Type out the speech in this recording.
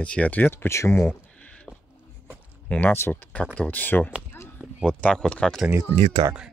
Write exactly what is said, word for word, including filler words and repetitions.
Найти ответ, почему у нас вот как-то вот все вот так вот как-то не, не так.